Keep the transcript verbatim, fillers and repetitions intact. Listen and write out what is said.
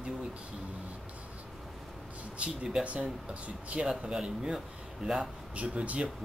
Vidéo et qui, qui, qui tire des personnes parce que tire à travers les murs, là, je peux dire.